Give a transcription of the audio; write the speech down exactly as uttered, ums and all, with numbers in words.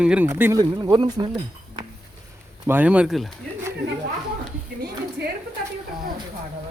இருங்க, அப்படியே நில்லுங்க, நில்லுங்க, ஒரு நிமிஷம் நில்லுங்க. பயமாக இருக்குல்ல. நீங்க செருப்பு தட்டி விட்டு.